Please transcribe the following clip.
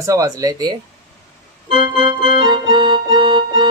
कसं वाजलंय ते.